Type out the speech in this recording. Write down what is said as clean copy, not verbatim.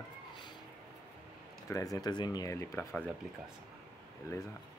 300 ml para fazer a aplicação, beleza?